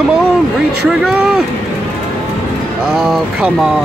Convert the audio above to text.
Come on, retrigger! Oh, come on.